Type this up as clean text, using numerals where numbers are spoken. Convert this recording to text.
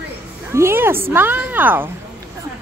Yeah, smile.